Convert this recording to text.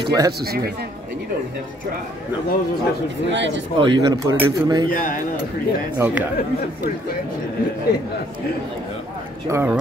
Glasses here. And you don't have to try. No. Oh, you're going to put it in for me? Yeah, I know. Pretty fancy. Okay. All right.